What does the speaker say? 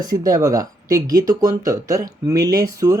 प्रसिद्ध आहे बघा. ते गीत कोणतं? तर मिले सूर.